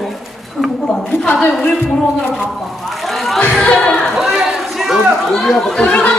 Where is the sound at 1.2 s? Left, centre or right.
Left.